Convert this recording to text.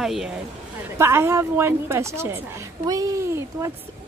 Tired. But I have one question. Wait, what's